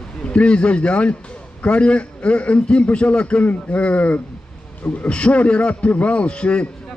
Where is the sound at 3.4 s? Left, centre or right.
Left.